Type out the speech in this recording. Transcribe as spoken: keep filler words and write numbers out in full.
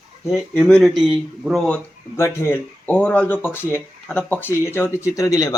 हे immunity, growth, gut health, overall जो पक्षी आहे. आता पक्षी याच्यावरती चित्र दिले.